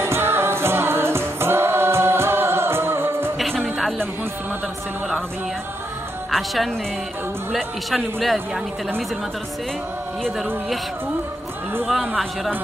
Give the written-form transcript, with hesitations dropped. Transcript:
إحنا بنتعلم هون في المدرسة اللغة العربية عشان الأولاد، يعني تلاميذ المدرسة يقدروا يحكوا اللغة مع جيرانهم.